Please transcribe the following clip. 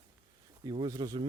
І ви зрозумієте.